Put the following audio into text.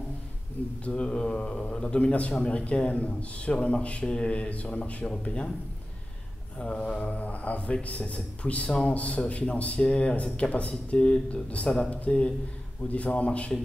De la domination américaine sur le marché européen, avec cette puissance financière et cette capacité de s'adapter aux différents marchés.